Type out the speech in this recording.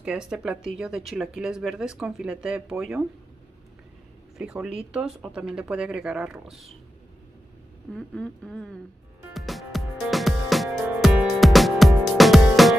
Queda este platillo de chilaquiles verdes con filete de pollo, frijolitos o también le puede agregar arroz.